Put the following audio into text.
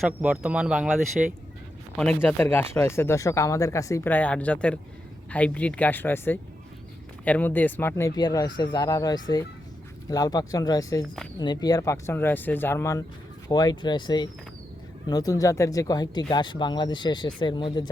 দর্শক, বর্তমান বাংলাদেশে অনেক জাতের ঘাস রয়েছে। দর্শক, আমাদের কাছেই প্রায় 8 জাতের হাইব্রিড ঘাস রয়েছে। এর মধ্যে স্মার্ট নেপিয়ার রয়েছে, জারা রয়েছে, লাল পাকচন রয়েছে, নেপিয়ার পাকচন রয়েছে, জার্মান হোয়াইট রয়েছে। নতুন জাতের যে কয়েকটি ঘাস বাংলাদেশে এসেছে এর মধ্যে।